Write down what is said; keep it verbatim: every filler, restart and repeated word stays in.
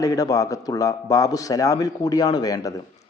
ഭാഗത്തുള്ള ബാബു സലാമിൽ കൂടിയാണ് വേണ്ടത്.